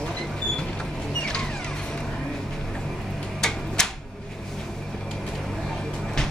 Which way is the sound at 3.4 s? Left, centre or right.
Centre.